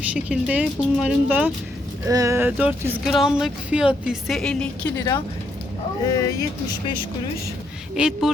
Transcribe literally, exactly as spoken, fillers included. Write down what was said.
Bu şekilde bunların da e, dört yüz gramlık fiyatı ise elli iki lira e, yetmiş beş kuruş. Evet.